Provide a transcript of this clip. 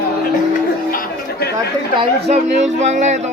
Kartik Times of news বাংলায়।